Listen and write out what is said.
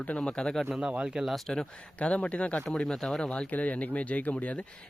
நம்ம கதை காட்டினா தான் வாழ்க்கையில் லாஸ்ட் வரும். கதை மட்டும் தான் காட்ட முடியுமே தவிர வாழ்க்கையில் என்றைக்குமே ஜெயிக்க முடியாது.